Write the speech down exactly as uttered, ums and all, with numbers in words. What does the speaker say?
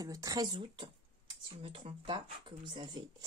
Le treize août, si je ne me trompe pas, que vous avez.